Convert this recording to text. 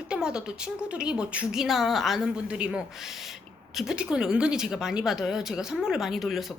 때마다 또 친구들이 뭐 죽이나 아는 분들이 뭐 기프티콘을 은근히 제가 많이 받아요. 제가 선물을 많이 돌려서.